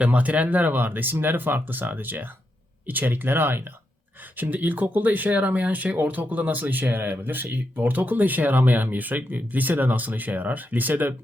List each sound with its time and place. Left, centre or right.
0.0 s speech: right